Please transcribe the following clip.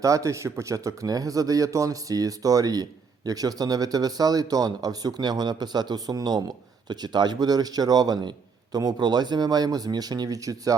Пам'ятати, що початок книги задає тон всій історії. Якщо встановити веселий тон, а всю книгу написати у сумному, то читач буде розчарований. Тому в пролозі ми маємо змішані відчуття.